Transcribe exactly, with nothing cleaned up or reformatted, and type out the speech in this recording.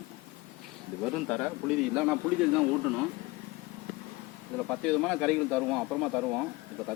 இது வெறும் தர புழுதி இல்லை, ஆனால் புழுதி தான் ஊட்டணும். இதில் பத்து விதமான கறிகள் தருவோம், அப்புறமா தருவோம். இப்போ.